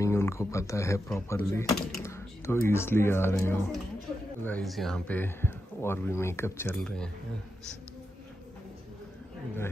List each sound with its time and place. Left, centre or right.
0.0 s speech: centre